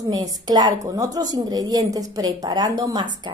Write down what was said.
Mezclar con otros ingredientes preparando mascarilla.